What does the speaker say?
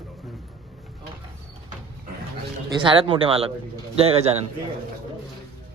हे साऱ्यात मोठे मालक. जय गजानन.